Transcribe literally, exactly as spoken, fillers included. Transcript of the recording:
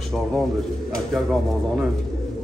Kuşlardandır. Erkek Ramazan'ın.